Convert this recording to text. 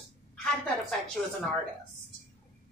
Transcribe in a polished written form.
How did that affect you as an artist?